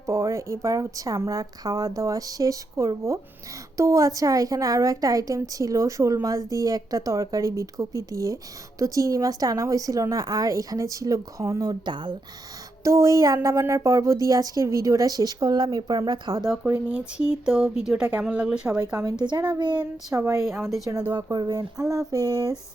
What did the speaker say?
পর এবার হচ্ছে আমরা খাওয়া দাওয়া শেষ করব। তো আচ্ছা, এখানে আরও একটা আইটেম ছিল, শোল মাছ দিয়ে একটা তরকারি, বিটকপি দিয়ে। তো চিংড়ি মাছটা আনা হয়েছিল না, আর এখানে ছিল ঘন ডাল। তো এই রান্নাবান্নার পর্ব দিয়ে আজকের ভিডিওটা শেষ করলাম। এরপর আমরা খাওয়া দাওয়া করে নিয়েছি। তো ভিডিওটা কেমন লাগলো সবাই কমেন্টে জানাবেন। সবাই আমাদের জন্য দোয়া করবেন। আল্লাহ হাফেজ।